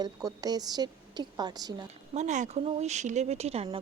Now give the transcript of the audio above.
Help করতে এসছে, ঠিক পারছি না। মানে এখনও ওই শিলে বেটে রান্না।